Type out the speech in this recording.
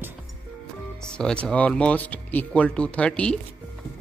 So it's almost equal to 30.